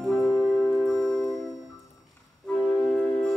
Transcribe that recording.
(no speech)